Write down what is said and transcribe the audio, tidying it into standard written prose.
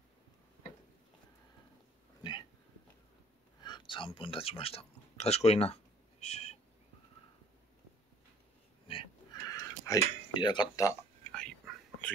ね。3分経ちました。賢いな。ね。はい。痛かった。はい。